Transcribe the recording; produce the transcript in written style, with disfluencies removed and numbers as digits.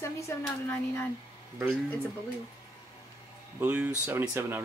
77 out of 99. Blue. It's a blue. Blue, 77 out of